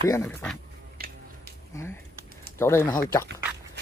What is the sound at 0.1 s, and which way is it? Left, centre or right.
Speech, centre.